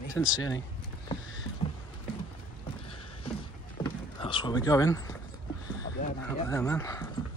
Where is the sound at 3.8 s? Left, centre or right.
Centre.